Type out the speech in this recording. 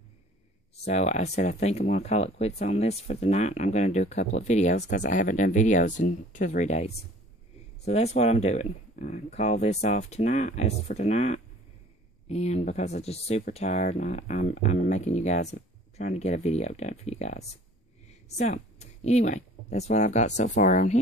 So I said, I think I'm going to call it quits on this for the night. I'm going to do a couple of videos because I haven't done videos in 2 or 3 days. So that's what I'm doing. I call this off tonight, as for tonight. And because I'm just super tired, and I'm making you guys, trying to get a video done for you guys. So, anyway, that's what I've got so far on here.